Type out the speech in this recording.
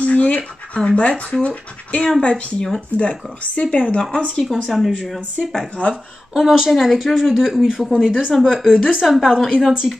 Un bateau et un papillon. D'accord, c'est perdant en ce qui concerne le jeu 1, c'est pas grave. On enchaîne avec le jeu 2 où il faut qu'on ait deux sommes identiques.